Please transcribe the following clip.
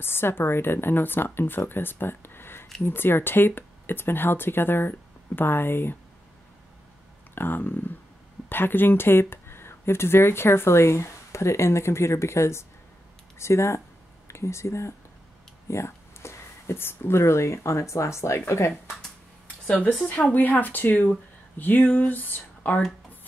Separated. I know it's not in focus, but you can see our tape. It's been held together by packaging tape. We have to very carefully put it in the computer because, see that? Can you see that? Yeah. It's literally on its last leg. Okay. So this is how we have to use our